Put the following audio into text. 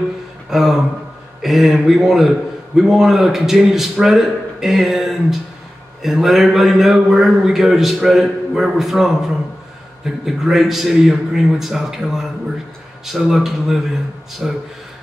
And we want to continue to spread it and let everybody know wherever we go to spread it where we're from the great city of Greenwood, South Carolina, that we're so lucky to live in. So.